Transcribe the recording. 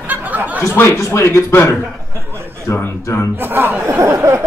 Just wait, just wait, it gets better. Dun, dun.